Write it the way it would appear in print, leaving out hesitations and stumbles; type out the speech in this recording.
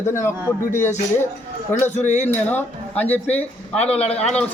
నేను ఒక్క డ్యూటీ చేసేది, రెండో సూర్యు వేయను నేను అని చెప్పి ఆడవాళ్ళు.